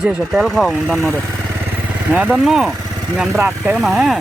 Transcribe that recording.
এসে তেল খাওয়া দান্নরে। হ্যাঁ দান্ন, তুমি আমরা আটকাইও না। হ্যাঁ।